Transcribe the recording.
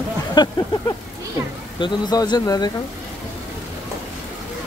Esto no estaba diciendo nada, déjame.